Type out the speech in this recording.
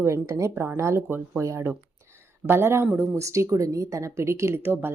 వెంటనే ప్రాణాలు కోల్పోయాడు. బలరాముడు ముష్టికుడిని తన పిడికిలితో.